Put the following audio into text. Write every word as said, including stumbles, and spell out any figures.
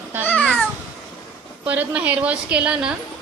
कारण मग परत मग हेअर वॉश केला ना.